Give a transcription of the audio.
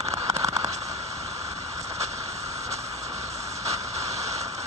(no speech)